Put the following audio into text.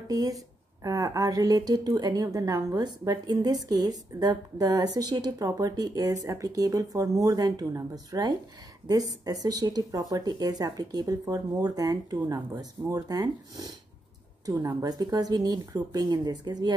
Properties are related to any of the numbers, but in this case the associative property is applicable for more than two numbers, right? This associative property is applicable for more than two numbers, more than two numbers, because we need grouping in this case. We are